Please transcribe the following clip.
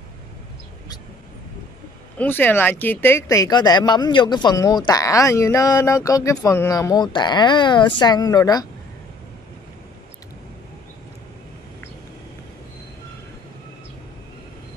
Muốn xem lại chi tiết thì có thể bấm vô cái phần mô tả, như nó có cái phần mô tả xăng rồi đó.